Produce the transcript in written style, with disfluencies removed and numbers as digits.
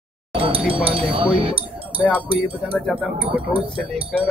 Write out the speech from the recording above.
Totally बंद है। कोई मैं आपको ये बताना चाहता हूँ कि बटोत से लेकर।